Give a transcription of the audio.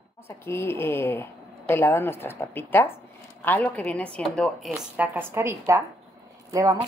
Aquí peladas nuestras papitas, a lo que viene siendo esta cascarita, le vamos